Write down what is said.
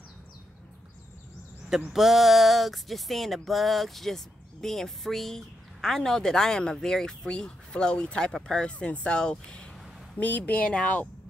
The bugs, just seeing the bugs, just being free. I know that I am a very free, flowy type of person. So me being out